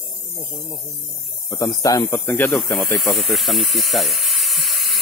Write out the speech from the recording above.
Może nie. Bo tam stałem pod tym wiaduktem, o tej porze to już tam nic nie staje.